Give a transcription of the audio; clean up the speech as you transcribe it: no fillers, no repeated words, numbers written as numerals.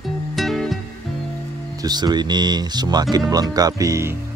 Justru ini semakin melengkapi.